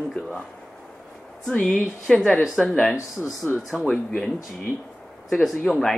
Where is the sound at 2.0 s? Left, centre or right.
Centre.